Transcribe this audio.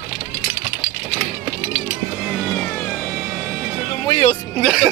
Them wheels.